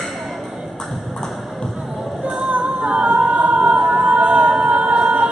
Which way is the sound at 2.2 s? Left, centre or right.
Right.